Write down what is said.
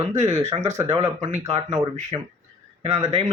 வந்து Shankar sir develop பண்ணி காட்டின ஒரு விஷயம். ஏன்னா அந்த டைமில்.